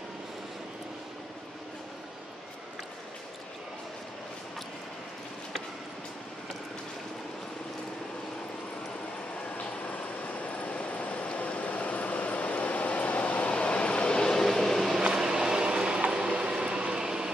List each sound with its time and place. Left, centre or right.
9.6 s vehicle: left
10.7 s train: left
14.4 s vehicle: centre
14.8 s a sound: centre; by 16.0 s right
16.3 s vehicle: right
17.0 s vehicle: centre